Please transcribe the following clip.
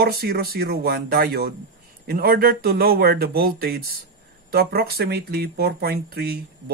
4001 diode in order to lower the voltage to approximately 4.3 volts.